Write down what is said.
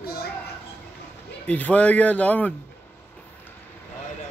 İtfaiye geldi ama.